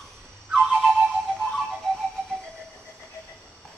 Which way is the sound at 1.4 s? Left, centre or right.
Centre.